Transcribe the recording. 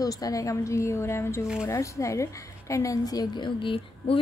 सोचता रहेगा मुझे ये हो रहा है, मुझे वो हो रहा है, और सुसाइडल टेंडेंसी होगी।